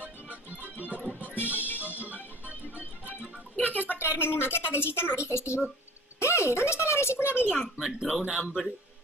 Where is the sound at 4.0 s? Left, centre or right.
Left.